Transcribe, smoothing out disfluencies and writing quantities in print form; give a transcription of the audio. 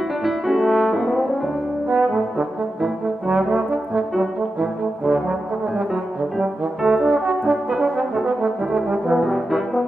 (no speech)